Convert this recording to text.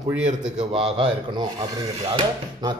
புழியறதுக்கு வாகாக இருக்கணும் அப்படிங்கிறதுக்காக நான்.